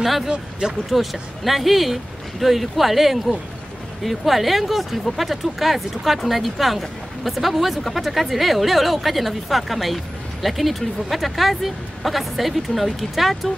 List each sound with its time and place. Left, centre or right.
0.0 s speech: centre
0.3 s speech: right
0.8 s speech: centre